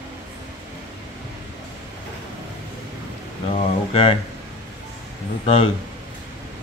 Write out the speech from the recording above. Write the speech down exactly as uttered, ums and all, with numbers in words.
Rồi ok. Thứ tư.